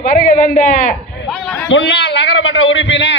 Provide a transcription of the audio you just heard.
வருகை தந்த முன்னாள் நகரமன்ற உறுப்பினர்.